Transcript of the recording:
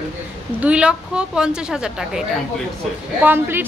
2,50,000 টাকা এটা কমপ্লিট।